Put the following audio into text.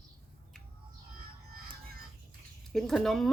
กินขนม